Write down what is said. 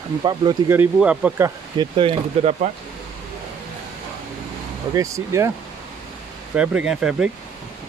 43,000, apakah kereta yang kita dapat? Okey, seat dia fabric eh, fabric.